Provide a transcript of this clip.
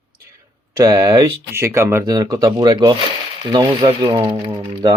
Cześć, dzisiaj kamerdyner Kota Burego znowu zagląda.